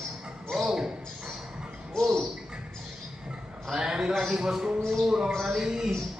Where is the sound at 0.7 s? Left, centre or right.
Centre.